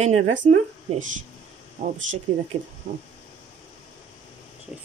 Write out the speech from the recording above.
الرسمة ماشي اهو بالشكل ده كده اهو. شايفين؟